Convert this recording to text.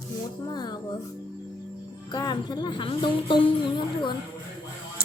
โหดมากเลย กล้ามฉันละหำตรงๆนะทุกคน